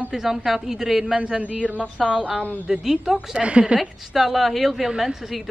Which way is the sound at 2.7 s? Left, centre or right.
Centre.